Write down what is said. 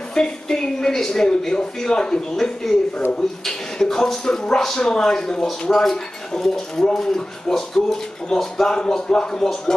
15 minutes in here with me, it'll feel like you've lived here for a week. The constant rationalising of what's right and what's wrong, what's good and what's bad and what's black and what's white.